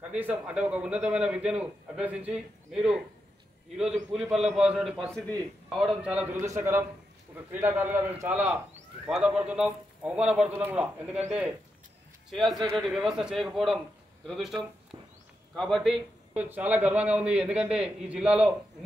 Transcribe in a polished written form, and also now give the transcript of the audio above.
కనీసం అంటే ఒక ఉన్నతమైన విద్యను అభ్యసించి మీరు ఈరోజు కూలి పనులకు పోవాల్సిన పరిస్థితి అవడం చాలా దురదృష్టకరం. ఒక క్రీడాకారులుగా మేము చాలా బాధపడుతున్నాం, అవమానపడుతున్నాం కూడా. ఎందుకంటే చేయాల్సినటువంటి వ్యవస్థ చేయకపోవడం దురదృష్టం. కాబట్టి చాలా గర్వంగా ఉంది. ఎందుకంటే ఈ జిల్లాలో.